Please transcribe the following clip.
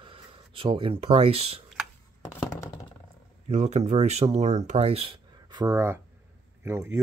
So in price, you're looking very similar in price for you know,